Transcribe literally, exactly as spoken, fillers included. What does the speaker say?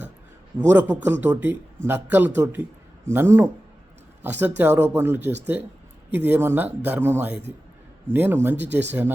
ఊర కుక్కలతోటి, నక్కలతోటి నన్ను అసత్య ఆరోపణలు చేస్తే ఇది ఏమన్నా ధర్మమా? ఇది నేను మంచి చేశానా?